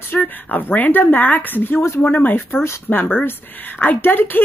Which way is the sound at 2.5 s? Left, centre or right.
Left.